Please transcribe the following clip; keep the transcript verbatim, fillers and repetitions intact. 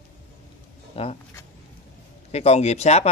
Đó. Cái con rệp sáp.